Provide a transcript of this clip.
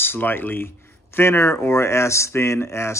Slightly thinner or as thin as